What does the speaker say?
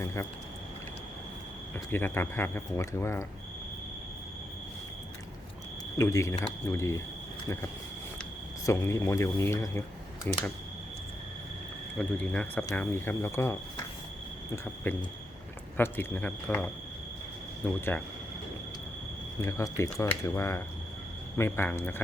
นะครับ พิจารณาตามภาพครับผมก็ถือว่า ดูดีนะครับ ดูดีนะครับ ทรงนี้โมเดลนี้นะครับนี่ครับ ก็ดูดีนะซับน้ำดีครับ แล้วก็ นะครับเป็น พลาสติกนะครับ ก็ ดูจาก เนื้อพลาสติกก็ถือว่า ไม่บางนะครับ